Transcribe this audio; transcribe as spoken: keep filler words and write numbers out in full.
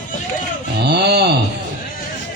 Ah.